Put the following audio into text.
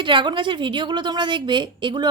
Dragon গাছের ভিডিওগুলো তোমরা দেখবে, এগুলো।